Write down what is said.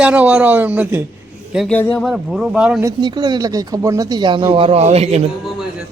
આનો વારો આવે એમ નથી, કેમ કે હજી અમારે ભૂરો બારો નથી નીકળ્યો ને, એટલે કંઈ ખબર નથી કે આનો વારો આવે કે નથી.